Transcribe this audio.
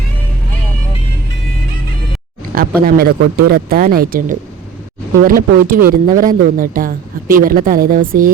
അപ്പോൾ നമ്മ ഇത് കൊട്ടിയൂരെത്താനായിട്ടുണ്ട്. ഇവരിൽ പോയിട്ട് വരുന്നവരാന്ന് തോന്നുന്നു കേട്ടാ. അപ്പം ഇവരുടെ തലേ ദിവസേ.